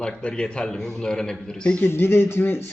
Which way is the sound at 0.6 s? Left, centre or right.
Centre.